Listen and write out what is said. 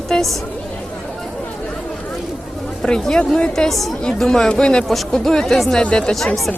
Приєднуйтесь і, думаю, ви не пошкодуєте, знайдете чим себе.